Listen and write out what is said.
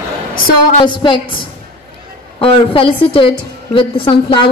So I respect or felicitate with some flowers.